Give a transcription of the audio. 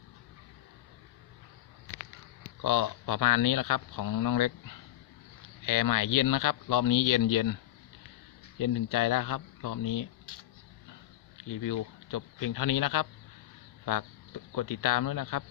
ก็ประมาณนี้แหละครับของน้องเล็ก แอร์ใหม่เย็นนะครับ รอบนี้เย็นเย็น เย็นถึงใจแล้วครับ รอบนี้ รีวิวจบเพียงเท่านี้นะครับ ฝากกดติดตามด้วยนะครับ